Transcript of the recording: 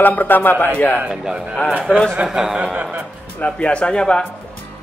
Kolam pertama, Pak, ya. Nah, terus, nah biasanya, Pak,